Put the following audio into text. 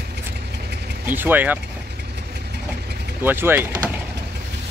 นี่ช่วยครับ ตัวช่วย